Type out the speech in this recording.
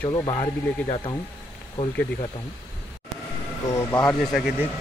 चलो बाहर भी लेके जाता हूँ, खोल के दिखाता हूँ। तो बाहर जैसा कि देख।